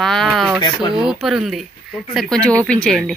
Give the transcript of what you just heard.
Super ఉంది sir, కొంచెం open చేయండి.